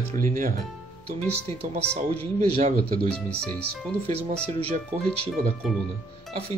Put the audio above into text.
Linear. Tominho sustentou uma saúde invejável até 2006, quando fez uma cirurgia corretiva da coluna, a fim